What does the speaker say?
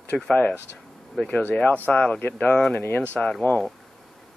Too fast, because the outside will get done and the inside won't.